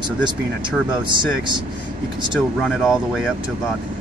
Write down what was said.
So this being a turbo 6, you can still run it all the way up to about